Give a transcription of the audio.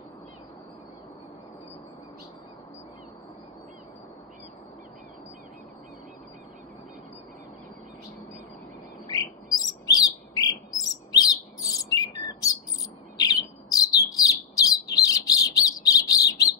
(no speech)